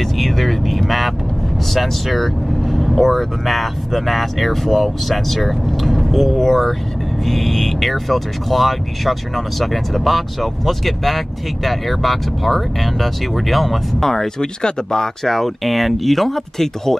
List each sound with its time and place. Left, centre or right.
0.0 s vehicle: centre
1.7 s speech: centre
14.4 s speech: left
15.2 s speech: centre